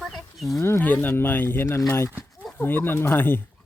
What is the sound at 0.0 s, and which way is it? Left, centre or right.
Wild animals, centre.